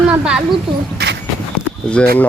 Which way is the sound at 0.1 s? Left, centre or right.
Centre.